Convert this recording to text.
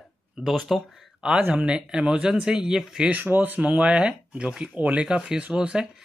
दोस्तों, आज हमने अमेजन से ये फेस वॉश मंगवाया है जो कि ओले का फेस वॉश है।